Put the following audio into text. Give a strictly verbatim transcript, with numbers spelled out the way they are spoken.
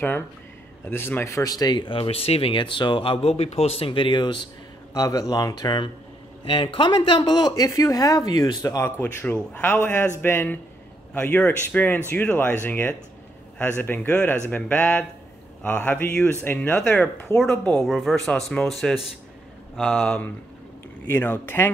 Term. This is my first day uh, receiving it, so I will be posting videos of it long term. And comment down below if you have used the AquaTru. How has been uh, your experience utilizing it? Has it been good? Has it been bad? Uh, have you used another portable reverse osmosis, um, you know, tank?